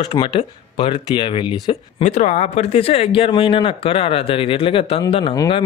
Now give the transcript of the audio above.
માટે ભરતી આવેલી છે. મિત્રો, આ ભરતી છે 11 મહિનાના કરાર આધારિત, એટલે કે તદ્દન હંગામી.